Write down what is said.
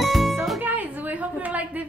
So guys, we hope you like the